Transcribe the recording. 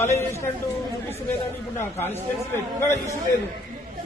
వాళ్ళే చేసినట్టు చూపిస్తలేదండి. ఇప్పుడు నా కాన్స్టిట్యున్సీలో ఎక్కడ ఇష్యూ లేదు.